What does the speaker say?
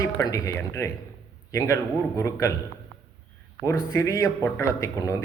பண்டிகை அன்று எங்கள் ஊர் குருக்கள் ஒரு சிறிய பொட்டலத்தை கொண்டு வந்து